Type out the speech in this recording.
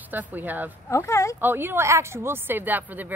Stuff we have. Okay. Oh, you know what? Actually, we'll save that for the very